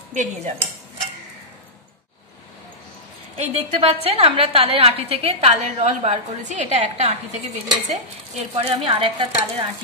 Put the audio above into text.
বেরিয়ে যাবে। এই দেখতে পাচ্ছেন আমরা তালের আঁটি থেকে তালের রস বার করেছি। এটা একটা আঁটি থেকে বেরিয়েছে। এরপরে আমি আর একটা তালের আঁটি।